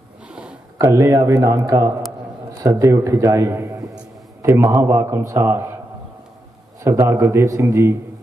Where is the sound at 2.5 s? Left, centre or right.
Right.